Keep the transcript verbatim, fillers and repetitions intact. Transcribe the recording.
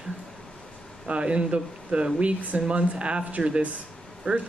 Uh, in the, the weeks and months after this earthquake.